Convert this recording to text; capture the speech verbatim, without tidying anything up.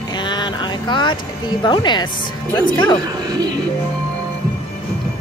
And I got the bonus. Let's go.